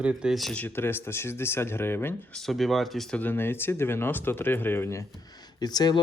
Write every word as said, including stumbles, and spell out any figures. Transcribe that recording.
три тисячі триста шістдесят гривень, собівартість одиниці дев'яносто три гривні. І цей лот.